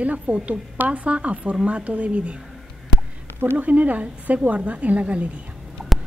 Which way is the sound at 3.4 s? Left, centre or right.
Right.